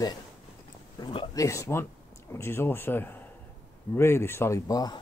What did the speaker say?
Then we've got this one, which is also really solid bar.